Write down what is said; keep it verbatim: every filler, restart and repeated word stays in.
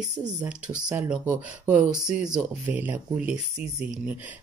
Isizathu saloko sizovela kule sizini.